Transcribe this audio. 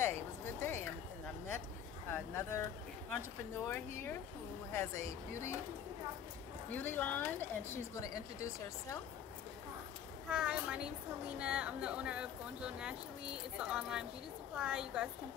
It was a good day, and I met another entrepreneur here who has a beauty line, and she's going to introduce herself. Hi, my name's Helena. I'm the owner of Konjo Naturally. It's an online beauty supply. You guys can